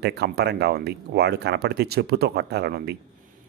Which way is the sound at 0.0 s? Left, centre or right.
Right.